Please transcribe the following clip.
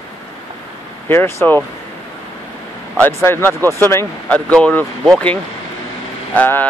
Here, so I decided not to go swimming, I'd go walking.